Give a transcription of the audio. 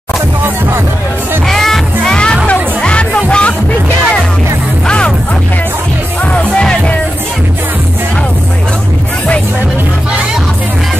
And the walk begins. Oh, okay. Oh, there it is. Oh, wait. Wait, Lily.